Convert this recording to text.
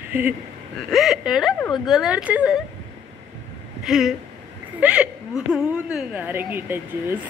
എടാ മുഖം അടിച്ചത്. 3 നാരങ്ങയിട്ട ജ്യൂസ്.